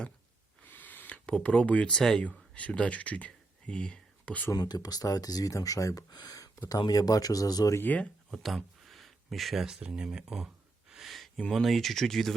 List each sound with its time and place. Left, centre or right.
0.6 s a sound: left; by 2.2 s centre
2.6 s speech: left
4.6 s speech: left
7.8 s speech: left
8.3 s a sound: centre
11.5 s speech: centre